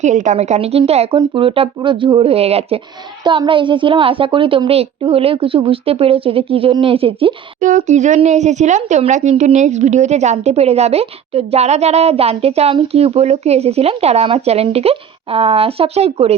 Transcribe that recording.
খেলতাম এখানে, কিন্তু এখন পুরোটা পুরো ঝোড় হয়ে গেছে। তো আমরা এসেছিলাম, আশা করি তোমরা একটু হলেও কিছু বুঝতে পেরেছো যে কী জন্যে এসেছি। তো কী জন্যে এসেছিলাম তোমরা কিন্তু নেক্সট ভিডিওতে জানতে পেরে যাবে। তো যারা যারা জানতে চাও আমি কী উপলক্ষে এসেছিলাম, তারা আমার চ্যানেলটিকে সাবস্ক্রাইব করে।